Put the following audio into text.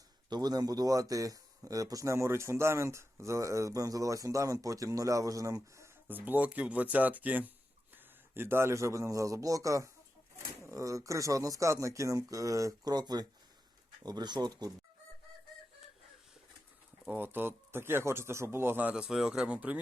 То будемо будувати, почнемо рити фундамент, будемо заливати фундамент, потім нуля виженемо з блоків двадцятки. І далі вже будемо з газоблока. Криша односкатна, кинемо крокви, обрешотку. О, то таке хочеться, щоб було, знаєте, своє окреме приміщення.